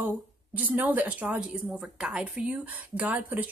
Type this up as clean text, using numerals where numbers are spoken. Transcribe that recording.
Just know that astrology is more of a guide for you. God put